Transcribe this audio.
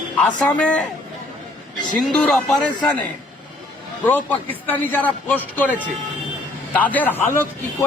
আসামে সিন্দুর অপারেশনে প্রো পাকিস্তানি যারা পোস্ট করেছে তাদের হালত কি।